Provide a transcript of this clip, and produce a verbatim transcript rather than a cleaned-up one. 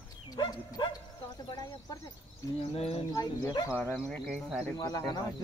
कहाँ से बड़ा है, ऊपर से? नहीं, ये फार्म के कई सारे कुत्ते।